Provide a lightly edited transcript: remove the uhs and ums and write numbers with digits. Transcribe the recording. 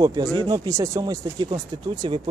Копія. Згідно 57 статті Конституції, ви